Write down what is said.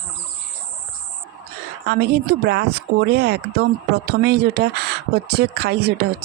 আমি কিন্তু ব্রাশ করে একদম প্রথমেই যেটা হচ্ছে খাই সেটা হচ্ছে।